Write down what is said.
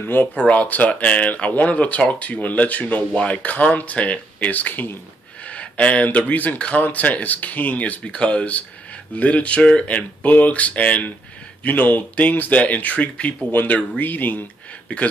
Manuel Peralta, and I wanted to talk to you and let you know why content is king. And the reason content is king is because literature and books and, you know, things that intrigue people when they're reading, because